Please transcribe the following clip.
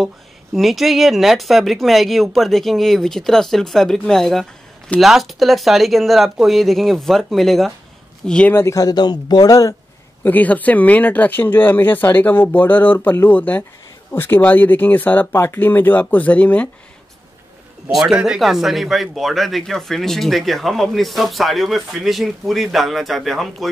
नीचे ये net fabric में आएगी, ऊपर देखेंगे ये विचित्रा सिल्क फैब्रिक में आएगा। लास्ट तक साड़ी के अंदर आपको ये देखेंगे वर्क मिलेगा। ये मैं दिखा देता हूँ बॉर्डर, क्योंकि सबसे मेन अट्रैक्शन जो है हमेशा साड़ी का वो बॉर्डर और पल्लू होता है। उसके बाद ये देखेंगे सारा पाटली में जो आपको जरी में बॉर्डर देखिए सनी भाई, बॉर्डर देखिए और फिनिशिंग देखिए। हम अपनी सब साड़ियों में फिनिशिंग पूरी डालना चाहते हैं, हम कोई।